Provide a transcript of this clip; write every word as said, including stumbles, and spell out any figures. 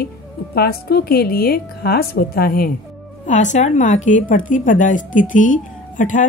उपासकों के लिए खास होता है। आषाढ़ माह के प्रतिपदा तिथि अठारह।